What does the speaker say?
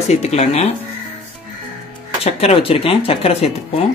சேர்த்துக்கலாங்க. சர்க்கரை வச்சுருக்கேன், சர்க்கரை சேர்த்துப்போம்.